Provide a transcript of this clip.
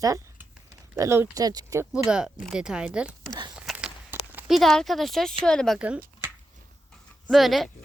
Böyle uçlar çıkacak. Bu da bir detaydır. Bir de arkadaşlar şöyle bakın. Böyle.